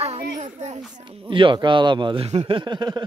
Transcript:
Anladım. Yok, ağlamadım.